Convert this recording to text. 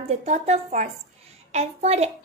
The total force. And for the